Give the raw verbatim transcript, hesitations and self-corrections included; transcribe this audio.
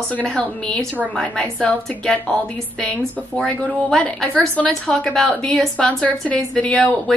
Also gonna help me to remind myself to get all these things before I go to a wedding. I first wanna talk about the sponsor of today's video, which